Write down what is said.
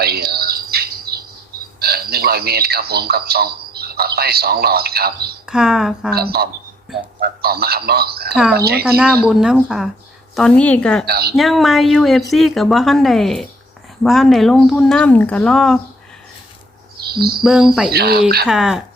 100 เมตรครับผมกับสองหลอดไฟสองหลอดครับ ค่ะค่ะ ครับพร้อมพร้อมนะครับเนาะ ค่ะโมทนาบุญนำค่ะ ตอนนี้ก็ ครับ ยังมาอยู่ FC ก็บ่ทันได้ลงทุนนำก็รอเบิ่งไปอีกค่ะ